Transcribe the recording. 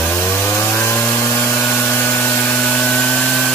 (no speech)